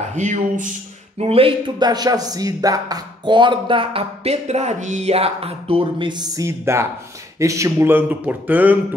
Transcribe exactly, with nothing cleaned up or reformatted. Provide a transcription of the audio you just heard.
Rios, no leito da jazida acorda a pedraria adormecida, estimulando, portanto,